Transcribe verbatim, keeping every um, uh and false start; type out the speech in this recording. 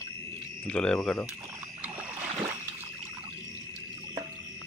Jolai avocado.